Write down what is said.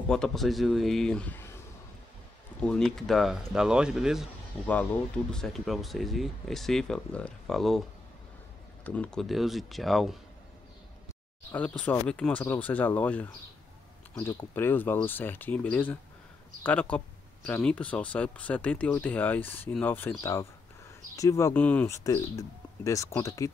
Vou botar pra vocês aí o link da loja, beleza? O valor, tudo certinho pra vocês aí. É isso aí, galera. Falou. Todo mundo com Deus e tchau. Olha, pessoal, vem aqui mostrar pra vocês a loja onde eu comprei, os valores certinho, beleza? Cada copo pra mim, pessoal, saiu por R$ 78,09. Tive alguns desconto aqui.